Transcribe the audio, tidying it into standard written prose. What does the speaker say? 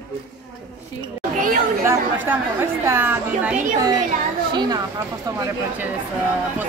Dar cunoșteam povestea dinainte și na, a fost o mare plăcere să pot.